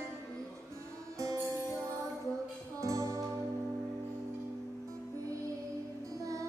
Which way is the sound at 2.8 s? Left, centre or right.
Right.